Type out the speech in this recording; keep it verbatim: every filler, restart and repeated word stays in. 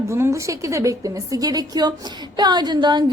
Bunun bu şekilde beklemesi gerekiyor. Ve ardından